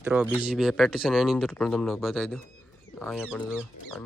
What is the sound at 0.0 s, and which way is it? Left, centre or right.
Speech, centre.